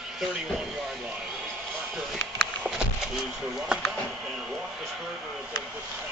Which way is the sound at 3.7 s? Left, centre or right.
Centre.